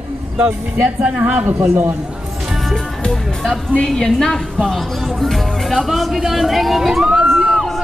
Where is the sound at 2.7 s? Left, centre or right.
Centre.